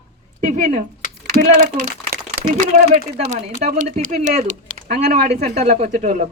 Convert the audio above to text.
Tiffin పిల్లలకు tiffin కూడా పెట్టిద్దామని. ఇంతకుముందు టిఫిన్ లేదు అంగన్వాడీ సెంటర్లకు వచ్చేటోళ్ళకు.